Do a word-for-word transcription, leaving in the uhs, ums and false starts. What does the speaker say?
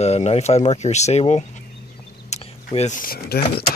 The ninety-five Mercury Sable with, do I have the